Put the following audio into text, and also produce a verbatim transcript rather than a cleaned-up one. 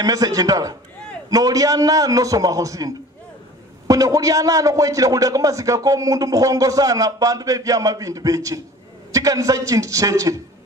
Message ndala nolianano somakho sindu kune khulianano khwechile khulila kamasika komundu mukhongo sana bandu bebyama bindi bechile chikanisa chindi chechile.